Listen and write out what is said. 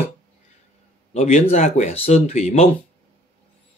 Nó biến ra quẻ sơn thủy mông.